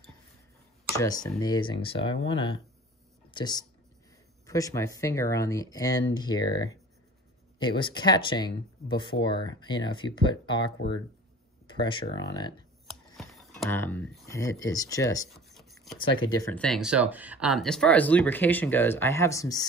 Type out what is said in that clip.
Just amazing. So I want to just push my finger on the end here. It was catching before, you know, if you put awkward pressure on it. It is just, it's like a different thing. So as far as lubrication goes, I have some